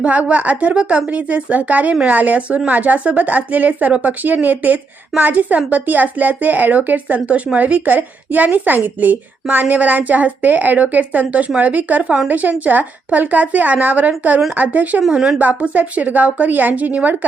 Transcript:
विभाग व अथर्व कंपनीचे सहकार्य मिळाले असून माझ्यासोबत असलेले सर्वपक्षीय नेतेच माझी संपत्ती असल्याचे ॲडव्होकेट संतोष मळवीकर यांनी सांगितले. मान्यवरांच्या हस्ते ॲडव्होकेट संतोष मळवीकर फाउंडेशनच्या फलकाचे अनावरण करून अध्यक्ष म्हणून बापूसाहेब शिरगावकर यांची निवड.